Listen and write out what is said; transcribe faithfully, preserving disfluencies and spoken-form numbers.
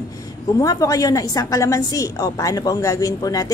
Kumuha po kayo ng isang kalamansi. O paano po ang gagawin po natin?